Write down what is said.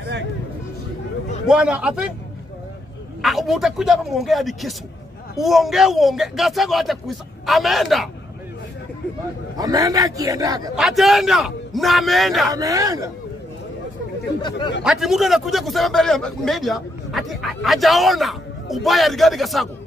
Bwana, I think mutakuja hapa muongee hadi kesho. Uongee uongee. Gachagua hata kuisa. Ameenda. Ameenda akiendaga. Ataenda na ameenda. Ameenda. Ati mtu anakuja kusema mbele ya media ati hajaona ubaya Rigathi Gachagua.